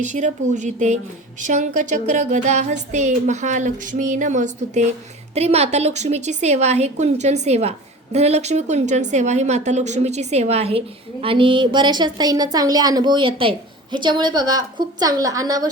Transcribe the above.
शिरपूजिते शंखचक्र गदाहस्ते महालक्ष्मी नमस्तुते. तरी माता लक्ष्मीची सेवा आहे कुंचन सेवा, धनलक्ष्मी कुंचन सेवा ही माता लक्ष्मीची सेवा आहे. आणि बऱ्याचशाच ताईंना चांगले अनुभव येत आहेत ह्याच्यामुळे. बघा, खूप चांगलं अनावश्यक.